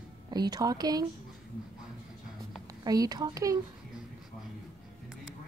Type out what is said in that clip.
Are you talking? Are you talking?